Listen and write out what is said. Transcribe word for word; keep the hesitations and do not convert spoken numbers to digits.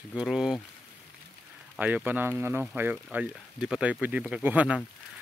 Siguro ayaw pa ng ano, ayaw, ay, di pa tayo pwede makakuha ng.